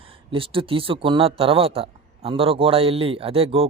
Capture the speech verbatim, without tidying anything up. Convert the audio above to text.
List తీసుకున్న తర్వాత అందరూ కూడా వెళ్ళి అదే గో.